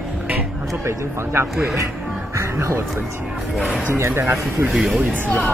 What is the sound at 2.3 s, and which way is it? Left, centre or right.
Music, right.